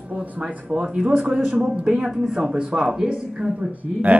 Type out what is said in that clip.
Pontos mais fortes. E duas coisas chamou bem a atenção, pessoal. Esse canto aqui.